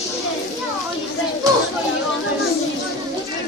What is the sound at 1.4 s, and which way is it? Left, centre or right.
Chatter, centre.